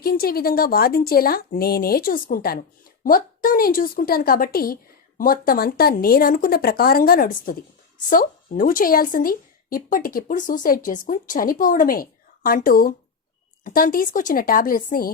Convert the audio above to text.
ఇరికించే విధంగా వాదించేలా నేనే చూసుకుంటాను. మొత్తం నేను చూసుకుంటాను కాబట్టి మొత్తం అంతా నేను అనుకున్న ప్రకారంగా నడుస్తుంది. సో నువ్వు చేయాల్సింది ఇప్పటికిప్పుడు సూసైడ్ చేసుకుని చనిపోవడమే అంటూ తను తీసుకొచ్చిన టాబ్లెట్స్ని.